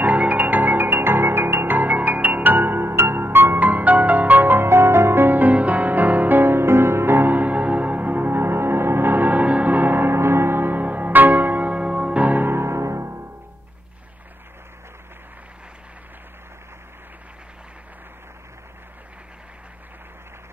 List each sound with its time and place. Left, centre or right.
0.0 s music: right